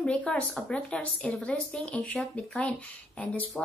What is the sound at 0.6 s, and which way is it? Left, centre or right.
A woman's voice, left.